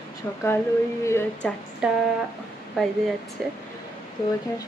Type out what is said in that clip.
সকাল ওই 4টা বাজতে যাচ্ছে। তো এখানে।